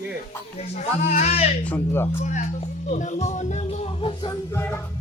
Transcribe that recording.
সন্তুদা। নমো নমো। Shankar.